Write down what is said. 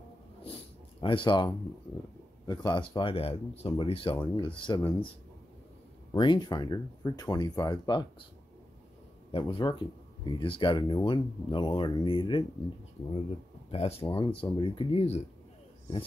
I saw a classified ad, somebody selling the Simmons rangefinder for 25 bucks. That was working. He just got a new one, no longer needed it, and just wanted to pass along to somebody who could use it.